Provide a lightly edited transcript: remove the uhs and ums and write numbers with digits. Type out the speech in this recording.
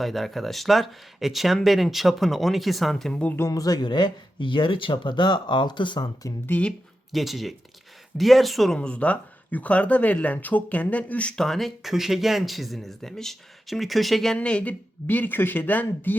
Arkadaşlar. Çemberin çapını 12 santim bulduğumuza göre yarı çapa da 6 santim deyip geçecektik. Diğer sorumuzda yukarıda verilen çokgenden 3 tane köşegen çiziniz demiş. Şimdi köşegen neydi? Bir köşeden diğer